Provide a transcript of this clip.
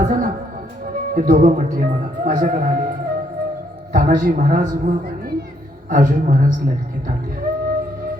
ना. हे दोघं म्हटले मला, माझ्याकडे आले. तानाजी महाराज आणि अर्जुन महाराज लटके तात्या.